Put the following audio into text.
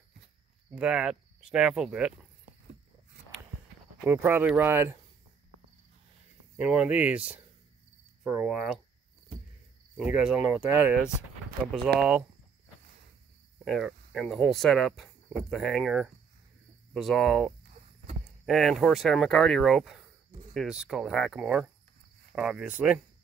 That snaffle bit. We'll probably ride in one of these for a while. And you guys all know what that is. A Bosal and the whole setup with the hanger, Bosal, and horsehair McCarty rope is called hackamore, obviously.